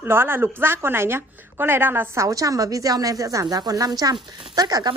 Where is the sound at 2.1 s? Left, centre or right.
Right.